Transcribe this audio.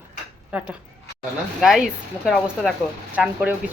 Tata. Guys, মুখের অবস্থা দেখো, চান করেও কিছু।